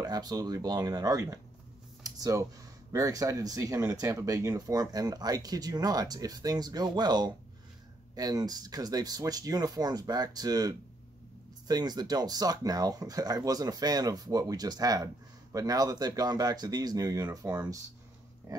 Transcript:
Absolutely belong in that argument. So, very excited to see him in a Tampa Bay uniform, and I kid you not, if things go well, and because they've switched uniforms back to things that don't suck now, I wasn't a fan of what we just had, but now that they've gone back to these new uniforms,